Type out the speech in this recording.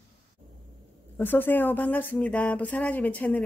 어서오세요. 반갑습니다. 부산아지매 채널에.